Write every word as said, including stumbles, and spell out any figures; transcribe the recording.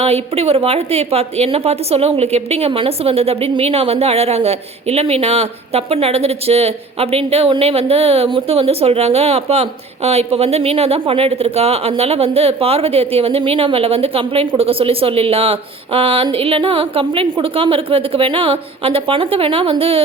இப்படி ஒரு வார்த்தையை பார்த்து என்னை பார்த்து சொல்ல உங்களுக்கு எப்படிங்க மனசு வந்தது அப்படின்னு மீனா வந்து அழறாங்க. இல்லை மீனா, தப்பு நடந்துருச்சு அப்படின்ட்டு உடனே வந்து முத்து வந்து சொல்கிறாங்க, அப்பா இப்போ வந்து மீனா தான் பணம் எடுத்திருக்கா, அதனால வந்து பார்வதி அத்தையை வந்து மீனா மேலே வந்து கம்ப்ளைண்ட் கொடுக்க சொல்லி சொல்லிடலாம். இல்லைன்னா கம்ப்ளைண்ட் கொடுக்காம இருக்கிறதுக்கு வேணால் அந்த பணத்தை வேணால் வந்து.